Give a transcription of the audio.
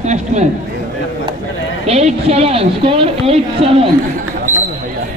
Next match 8-7, score 8-7.